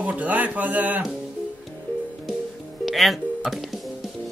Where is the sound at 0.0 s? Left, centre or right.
Centre.